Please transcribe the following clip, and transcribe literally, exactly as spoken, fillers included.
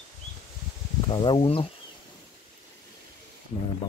Cada uno.